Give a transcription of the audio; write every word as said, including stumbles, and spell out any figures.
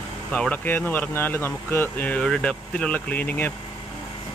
അപ്പോൾ അവിടെയൊക്കെ എന്ന് പറഞ്ഞാൽ നമുക്ക് ഒരു ഡെപ്തിലുള്ള ക്ലീനിങ്.